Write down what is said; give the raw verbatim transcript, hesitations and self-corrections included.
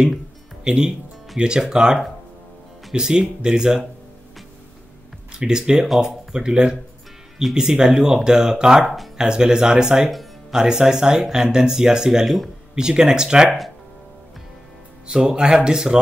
Any U H F card, you see there is a display of particular E P C value of the card as well as R S I, R S I S I and then C R C value, which you can extract. So I have this raw.